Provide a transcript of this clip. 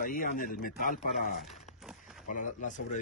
Traían el metal para la